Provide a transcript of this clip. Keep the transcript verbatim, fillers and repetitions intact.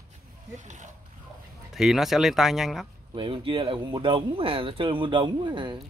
Thì nó sẽ lên tai nhanh lắm. Về bên kia lại có một đống mà, nó chơi một đống mà.